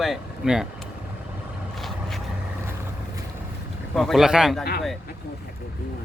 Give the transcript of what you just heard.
เนี่ย คนละข้าง อ้าวแมคโครแท็กหลุดนี่หว่า